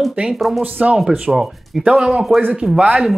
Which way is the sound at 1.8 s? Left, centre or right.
Right.